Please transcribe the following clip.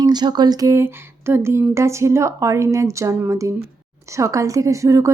সকলকে। তো দিনটা ছিল অরিনের জন্মদিন। সকাল থেকে শুরু।